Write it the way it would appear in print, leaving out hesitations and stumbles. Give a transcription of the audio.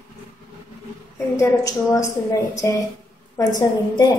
흔들어 주었으면 이제 완성인데.